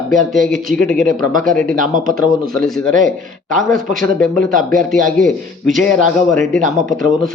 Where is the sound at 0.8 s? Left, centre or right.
Right.